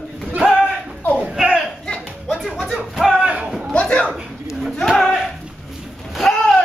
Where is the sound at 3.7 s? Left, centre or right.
Left.